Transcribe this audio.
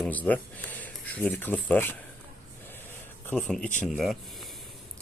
Şurada bir kılıf var. Kılıfın içinden.